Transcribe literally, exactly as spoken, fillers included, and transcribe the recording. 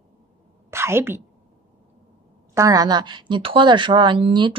抬笔。当然了，你拖的时候，你。